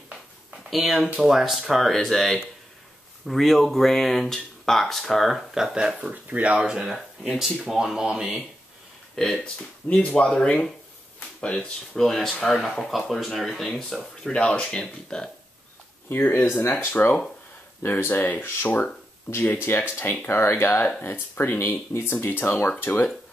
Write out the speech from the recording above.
And the last car is a Rio Grande box car. Got that for $3 at an antique mall in Maumee. It needs weathering, but it's a really nice car, knuckle couplers and everything, so for $3 you can't beat that. Here is the next row. There's a short GATX tank car I got. It's pretty neat, needs some detailing work to it.